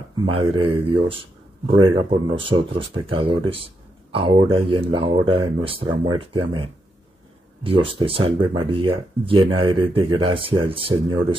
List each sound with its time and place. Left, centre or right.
0.2 s speech: centre